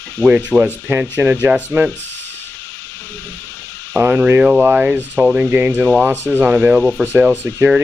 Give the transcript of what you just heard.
Which was pension adjustments, unrealized holding gains and losses on available for sale securities.